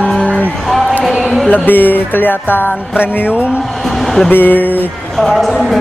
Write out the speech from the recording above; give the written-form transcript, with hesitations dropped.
Lebih kelihatan premium, lebih.